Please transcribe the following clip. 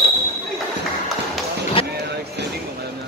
May extending mo, alam na.